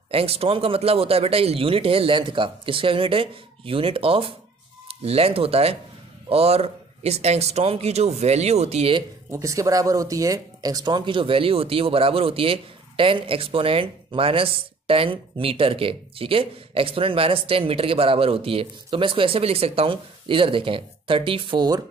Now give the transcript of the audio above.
Angstrom का मतलब होता है बेटा ये यूनिट है लेंथ का। किसका यूनिट है? Unit of length होता है। और इस एंगस्ट्रॉम की जो वैल्यू होती है वो किसके बराबर होती है? एंगस्ट्रॉम की जो वैल्यू होती है वो बराबर होती है 10 exponent -10 metre के, ठीक है, एक्सपोनेंट -10 मीटर के बराबर होती है। तो मैं इसको ऐसे भी लिख सकता हूँ, इधर देखें 34।